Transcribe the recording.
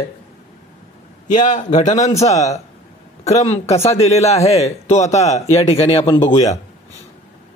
या घटनांचा क्रम कसा दिलेला आहे तो आता या ठिकाणी आपण बघूया.